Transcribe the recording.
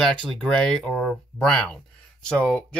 Actually gray or brown. So